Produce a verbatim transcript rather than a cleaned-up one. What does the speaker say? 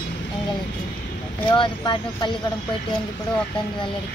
எங்களுக்கு. ஏதோ அது பாட்டு பள்ளிக்கூடம் போயிட்டு வந்து கூட உக்காந்து விளையாடி.